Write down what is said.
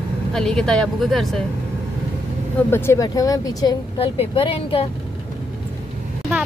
अली के तायाबू के घर से। और बच्चे बैठे हुए हैं पीछे, कल पेपर है इनका।